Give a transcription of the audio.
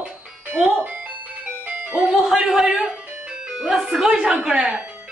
お、もう入る入る。うわ、すごいじゃんこれ。